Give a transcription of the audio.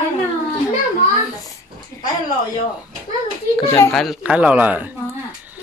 Có chân cái lò là.